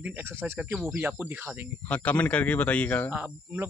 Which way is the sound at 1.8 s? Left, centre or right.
Centre.